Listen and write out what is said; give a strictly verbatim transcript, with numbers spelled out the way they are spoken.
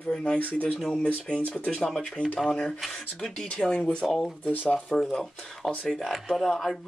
Very nicely. There's no mispaints, but there's not much paint on her. It's good detailing with all of this uh, fur, though. I'll say that. But uh, I